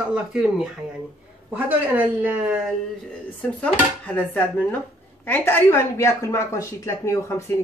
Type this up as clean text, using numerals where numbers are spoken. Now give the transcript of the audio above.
الله كثير منيحة يعني. وهدول أنا السمسم هذا زاد منه، يعني تقريبا بياكل معكم شي 350.